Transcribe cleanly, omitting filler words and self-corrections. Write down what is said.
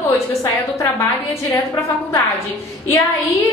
Noite, que eu saía do trabalho e ia direto pra faculdade. E aí